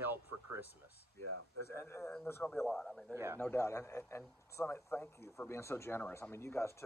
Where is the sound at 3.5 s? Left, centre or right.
Left.